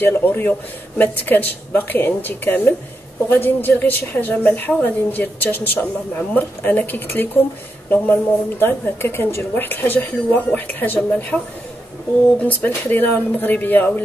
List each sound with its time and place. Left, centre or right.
0.0 s a woman's voice: left
12.4 s a woman's voice: left